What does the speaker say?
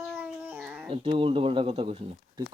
তুই উল্টো পাল্টা কথা কইস না। তুই।